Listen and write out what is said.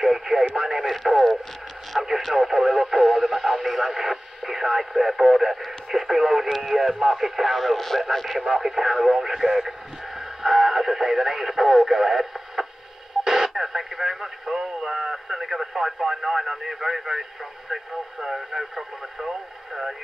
JJ. My name is Paul. I'm just north of Liverpool on the Lancashire side border, just below the market town of Lancashire market town of Ormskirk. As I say, the name's Paul. Go ahead. Yeah, thank you very much, Paul. Certainly got a 5x9 on you, very, very strong signal, so no problem at all.